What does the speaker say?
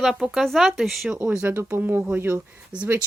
Показати, що ось за допомогою звичайної.